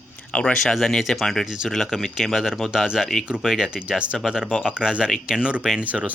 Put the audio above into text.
औराद शहाजानी येथे पांढऱ्या तुरीला कमीत कमी बाजारभाव 10,001 रुपये, जास्तीत जास्त बाजारभाव 11,091 रुपये आणि सर्व.